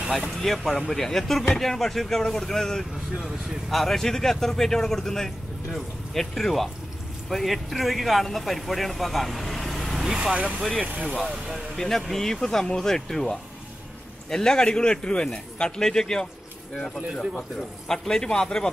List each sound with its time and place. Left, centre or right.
0.3 s speech: centre
3.2 s speech: centre
3.7 s speech: centre
10.1 s speech: centre
11.7 s speech: centre
17.1 s speech: centre
17.8 s speech: centre